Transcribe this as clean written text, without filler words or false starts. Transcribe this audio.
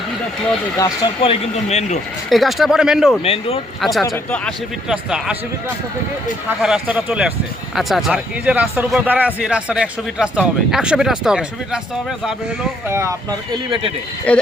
দুইটা প্লট, এই গাছটার পরে কিন্তু মেইন রোড। এই গাছটার পরে main road. Main road. আচ্ছা। 80 ফিট রাস্তা, 80 ফিট রাস্তা থেকে এই ফাঁকা রাস্তাটা চলে আসছে। আচ্ছা আচ্ছা। আর এই যে রাস্তার উপর দাঁড়ায় আছে, এই রাস্তাটা 100 ফিট রাস্তা হবে। 100 ফিট রাস্তা হবে। 100 ফিট রাস্তা হবে, যাবে হলো আপনার এলিভেটেডে।